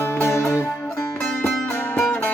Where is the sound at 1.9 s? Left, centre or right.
Left.